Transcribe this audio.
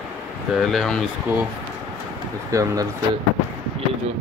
पहले हम इसको इसके अंदर से ये जो।